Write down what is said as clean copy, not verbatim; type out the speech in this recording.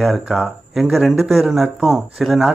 இருக்கா. எங்க ரெண்டு பேரு நட்பும் சில